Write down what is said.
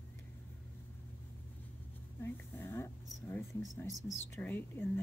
Like that, so everything's nice and straight in